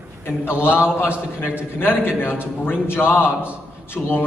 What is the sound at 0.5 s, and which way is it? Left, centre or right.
A man's voice, left.